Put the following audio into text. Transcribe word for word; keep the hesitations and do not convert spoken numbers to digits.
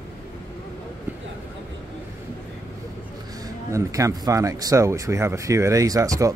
And then the Campervan X L, which we have a few of these, that's got